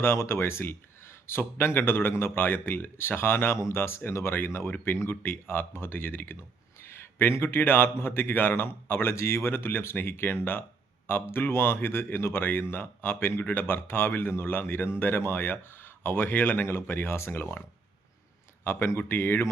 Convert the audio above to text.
9-ാമത്തെ വയസ്സിൽ സ്വപ്നം കണ്ടു തുടങ്ങുന്ന പ്രായത്തിൽ ഷഹാന മുംതാസ് എന്ന് പറയുന്ന ഒരു പെൺകുട്ടി ആത്മഹത്യ ചെയ്തിരിക്കുന്നു. പെൺകുട്ടിയുടെ ആത്മഹത്യക്ക് കാരണം അവളെ ജീവന തുല്യം സ്നേഹിക്കേണ്ട അബ്ദുൽ വാഹിദ് എന്ന് പറയുന്ന ആ പെൺകുട്ടിയുടെ ഭർത്താവിൽ നിന്നുള്ള നിരന്തരമായ അവഹേളനങ്ങളും പരിഹാസങ്ങളുമാണ്. ആ പെൺകുട്ടി 7